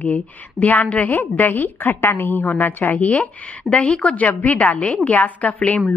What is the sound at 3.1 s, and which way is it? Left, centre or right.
A woman's voice, left.